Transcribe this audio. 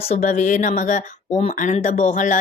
சுபவே நமக. ஓம் அனந்தபோகலாய.